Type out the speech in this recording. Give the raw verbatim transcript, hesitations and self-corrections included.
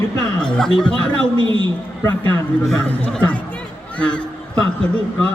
หรือเปล่า มีประกัน เพราะเรามีประกัน มีประกัน จ้ะ ฮะ ฝากเถอะลูก ก็